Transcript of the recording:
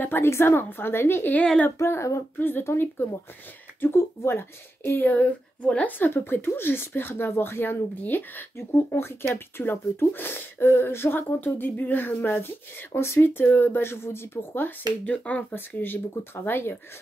N'a pas d'examen en fin d'année et elle a plus de temps libre que moi. Du coup, voilà. Et voilà, c'est à peu près tout. J'espère n'avoir rien oublié. Du coup, on récapitule un peu tout. Je raconte au début ma vie. Ensuite, je vous dis pourquoi. C'est 2-1 parce que j'ai beaucoup de travail.